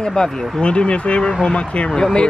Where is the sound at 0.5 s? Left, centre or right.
Left.